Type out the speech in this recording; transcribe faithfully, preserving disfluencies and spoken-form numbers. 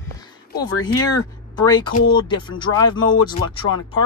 Over here, brake hold, different drive modes, electronic park.